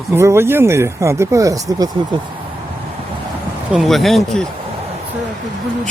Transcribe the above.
Вы военные? А, ДПС, ДПС тут. Он легенький.